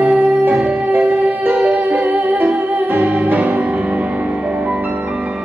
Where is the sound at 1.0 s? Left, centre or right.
Right.